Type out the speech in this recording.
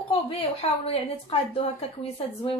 به وحاولوا يعني تقادوا هكا كويسات زوينين.